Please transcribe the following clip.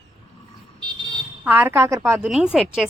ఆరు కాకరపాదుని సెట్.